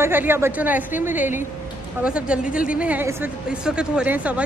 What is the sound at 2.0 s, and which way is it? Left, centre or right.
A woman's voice, centre.